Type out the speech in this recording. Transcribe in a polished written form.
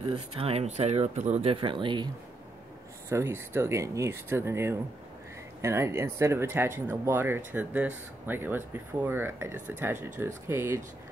This time set it up a little differently, so he's still getting used to the new. And I, instead of attaching the water to this like it was before, I just attached it to his cage.